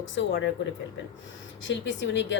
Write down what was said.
Order করে ফেলবেন। শিল্পী ইউনিক।